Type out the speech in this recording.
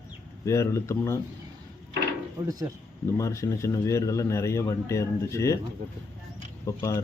வேர் இழுத்தோம்னா இந்த மாதிரி சின்ன சின்ன வேர்கள்லாம் நிறைய வந்துட்டே இருந்துச்சு. இப்போ.